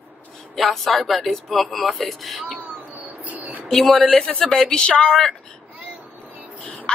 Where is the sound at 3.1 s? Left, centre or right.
Right.